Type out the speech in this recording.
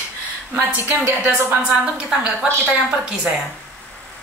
Majikan nggak ada sopan santun, kita nggak kuat, kita yang pergi, sayang.